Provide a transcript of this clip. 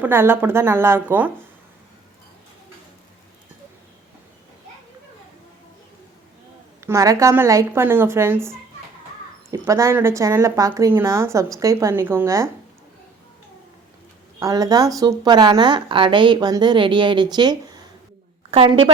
நல்லா போட்டு தான் நல்லாயிருக்கும். மறக்காமல் லைக் பண்ணுங்கள் ஃப்ரெண்ட்ஸ். இப்போ தான் என்னோடய சேனலை பார்க்குறீங்கன்னா சப்ஸ்கிரைப் பண்ணிக்கோங்க. அவ்வளோதான், சூப்பரான அடை வந்து ரெடி ஆயிடுச்சு. கண்டிப்பாக.